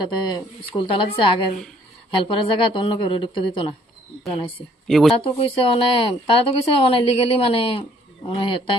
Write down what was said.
সাথে স্কুল তালা দিছে, আগের হেল্পারের জায়গায় তো অন্য কেউ ঢুকতে দিত না জানাইছে। তারা তো কইছে মানে লিগেলি মানে।